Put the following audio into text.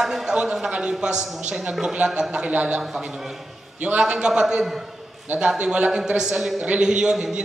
Maraming taon ang nakalipas nung siya'y nagbuklat at nakilala ang Panginoon. Yung aking kapatid, na dati walang interes sa relihiyon, hindi